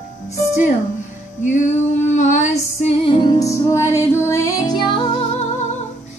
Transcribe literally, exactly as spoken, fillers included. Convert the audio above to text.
Still, you mustn't let it lick your.